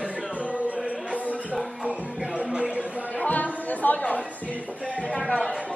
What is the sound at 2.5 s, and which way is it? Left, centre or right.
Music, right.